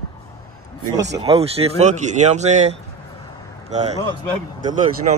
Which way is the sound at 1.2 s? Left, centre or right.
Right.